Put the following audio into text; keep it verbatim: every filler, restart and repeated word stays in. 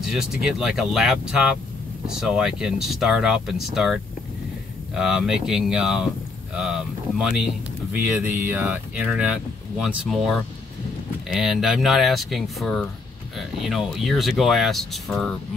Just to get like a laptop so I can start up and start uh, making uh, um, money via the uh, internet once more. And I'm not asking for, uh, you know, years ago I asked for